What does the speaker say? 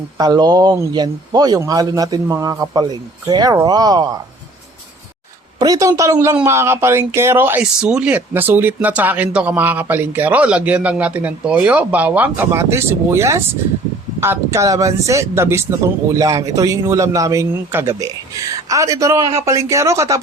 Talong. Yan po yung halo natin, mga kapalengkero. Pritong talong lang, mga kapalengkero, ay sulit. Nasulit na sa akin to, mga kapalengkero. Lagyan lang natin ng toyo, bawang, kamatis, sibuyas, at kalamansi. The best na tong ulam. Ito yung inulam namin kagabi. At ito na, mga kapalengkero, katapos